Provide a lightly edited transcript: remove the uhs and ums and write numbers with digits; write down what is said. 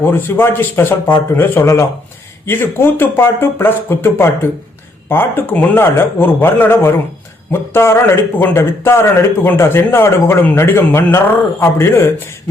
ஒரு சிவாஜி ஸ்பெஷல் பாட்டுன்னு சொல்லலாம். இது கூத்துப்பாட்டு பிளஸ் குத்துப்பாட்டு. பாட்டுக்கு முன்னால ஒரு வர்ணனை வரும். முத்தார நடிப்பு கொண்ட வித்தார நடிப்பு கொண்ட தென்னாடு புகழும் நடிகம் மன்னர் அப்படின்னு.